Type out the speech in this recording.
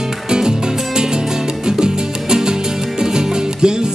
¿Quién?